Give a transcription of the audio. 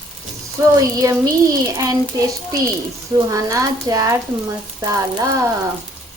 So yummy and tasty Suhana chaat masala.